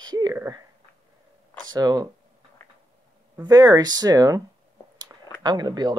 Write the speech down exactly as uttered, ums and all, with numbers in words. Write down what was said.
Here. So very soon, I'm gonna be able to